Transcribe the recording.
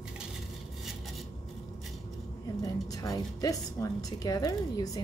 And then tie this one together using